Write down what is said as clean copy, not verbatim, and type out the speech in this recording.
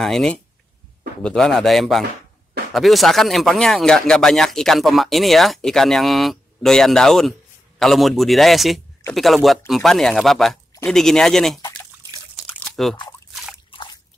Nah, ini kebetulan ada empang. Tapi usahakan empangnya nggak banyak ikan ini ya, ikan yang doyan daun. Kalau mau budidaya sih. Tapi kalau buat empan ya nggak apa-apa. Ini digini aja nih. Tuh.